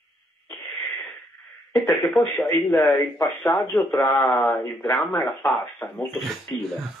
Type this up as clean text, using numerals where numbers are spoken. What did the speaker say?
E perché poi il passaggio tra il dramma e la farsa è molto sottile.